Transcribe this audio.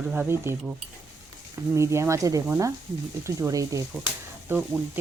জোরভাবেই দেবো, মিডিয়াম আঁচে দেবো না, একটু জোরেই দেবো। তো উল্টে।